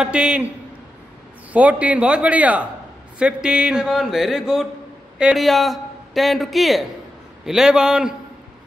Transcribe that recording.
13, 14, बहुत बढ़िया, 15, very good, area 10, रुकिए, 11।